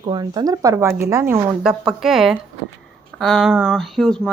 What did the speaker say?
ಅಂತಂದರೆ ಪರವಾಗಿಲ್ಲ, ನೀವು ದಪ್ಪಕ್ಕೆ ಯೂಸ್.